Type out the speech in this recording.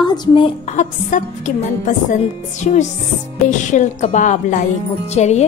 आज मैं आप सबके मनपसंद स्पेशल कबाब लाई हूँ। चलिए।